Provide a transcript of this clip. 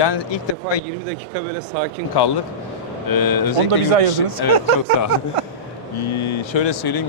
Yani ilk defa 20 dakika böyle sakin kaldık. Onu da bize ayırdınız. Evet, çok sağ olun. Şöyle söyleyeyim.